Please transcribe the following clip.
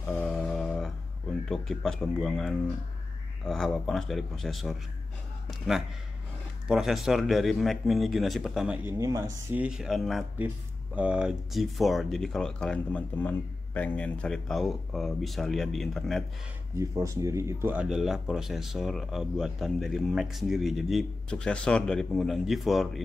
untuk kipas pembuangan hawa panas dari prosesor. Nah, prosesor dari Mac Mini generasi pertama ini masih natif G4. Jadi kalau kalian teman-teman pengen cari tahu, bisa lihat di internet. G4 sendiri itu adalah prosesor buatan dari Mac sendiri. Jadi suksesor dari penggunaan G4.